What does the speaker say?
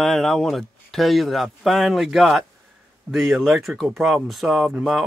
And I want to tell you that I finally got the electrical problem solved in my